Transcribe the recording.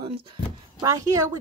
Right here, we